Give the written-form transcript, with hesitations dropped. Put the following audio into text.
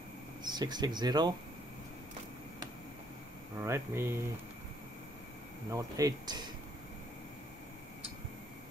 660, Redmi Note 8.